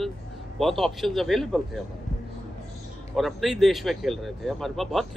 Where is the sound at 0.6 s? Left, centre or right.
Centre.